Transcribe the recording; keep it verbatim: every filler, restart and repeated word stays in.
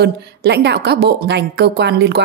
Lãnh đạo các bộ, ngành, cơ quan liên quan.